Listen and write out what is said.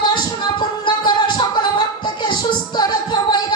বাসনা পূর্ণ করো, সকল ভক্তকে সুস্থ রেখো।